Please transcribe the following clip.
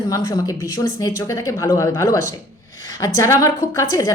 মানুষ আমাকে ভীষণ স্নেহের চোখে দেখে, ভালোভাবে ভালোবাসে। আর যারা আমার খুব কাছে, যারা